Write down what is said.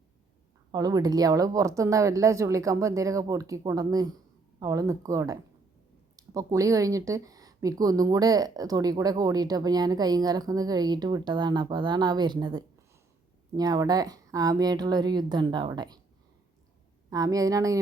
അവൾ വിടില്ല. അവൾ പുറത്തുനിന്ന് വല്ല ചുള്ളിക്കമ്പ് എന്തെങ്കിലുമൊക്കെ പൊറുക്കി കൊണ്ടുവന്ന് അവൾ നിൽക്കും അവിടെ. അപ്പോൾ കുളി കഴിഞ്ഞിട്ട് മിക്കു ഒന്നും കൂടെ തൊടി കൂടെ ഒക്കെ ഓടിയിട്ട് അപ്പോൾ ഞാൻ കൈയും കാലൊക്കെ ഒന്ന് കഴുകിയിട്ട് വിട്ടതാണ്. അപ്പോൾ അതാണ് ആ വരുന്നത്. ഇനി അവിടെ ആമിയായിട്ടുള്ളൊരു യുദ്ധമുണ്ട് അവിടെ. ആമി അതിനാണ്.